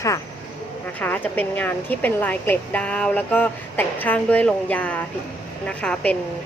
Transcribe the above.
ค่ะ นะคะ จะเป็นงานที่เป็นลายเกล็ดดาว แล้วก็แต่งข้างด้วยลงยา นะคะ เป็น